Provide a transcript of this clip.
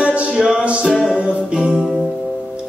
Let yourself be.